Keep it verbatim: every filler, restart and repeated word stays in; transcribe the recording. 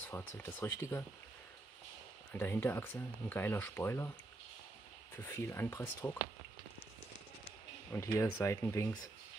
Fahrzeug das Richtige. An der Hinterachse ein geiler Spoiler für viel Anpressdruck. Und hier Seitenwings.